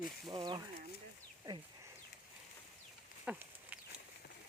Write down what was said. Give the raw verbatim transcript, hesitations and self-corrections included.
อีกบ่ น้ำเด้อ เอ้ย